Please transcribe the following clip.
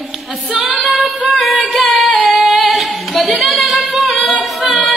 I saw never forget, but you never.